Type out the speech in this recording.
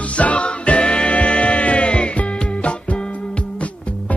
Someday.